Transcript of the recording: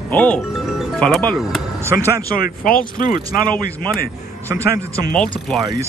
Oh, falabalu. Sometimes, so it falls through. It's not always money. Sometimes it's a multiplier. You